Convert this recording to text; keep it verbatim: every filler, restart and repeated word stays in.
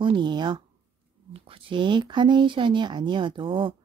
뿐이에요. 굳이 카네이션이 아니어도.